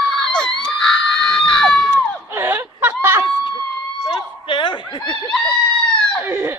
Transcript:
That's scary.